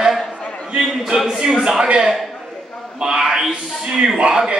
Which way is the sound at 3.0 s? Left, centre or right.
Right.